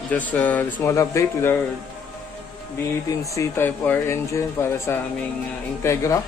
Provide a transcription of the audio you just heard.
Just a small update with our B18C Type R engine para sa aming Integra.